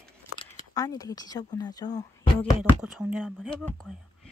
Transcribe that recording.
안이 되게 지저분하죠? 여기에 넣고 정리를 한번 해볼 거예요.